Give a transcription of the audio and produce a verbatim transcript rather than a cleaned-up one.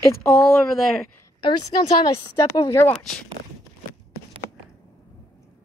It's all over there. Every single time I step over here, watch.